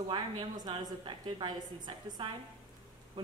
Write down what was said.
Why are mammals not as affected by this insecticide? When